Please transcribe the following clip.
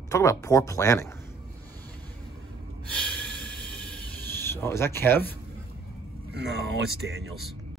Talk about poor planning. Oh, is that Kev? No, it's Daniels.